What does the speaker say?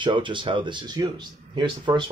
Show just how this is used. Here's the first one.